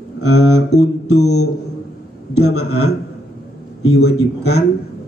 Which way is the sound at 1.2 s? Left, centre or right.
Left.